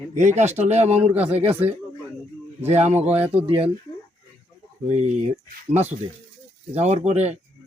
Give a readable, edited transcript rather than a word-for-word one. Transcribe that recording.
এই কাজটা লইয়া মামুর কাছে গেছে যে আমাকে এত দিয়েন ওই মাসুদে। যাওয়ার পরে।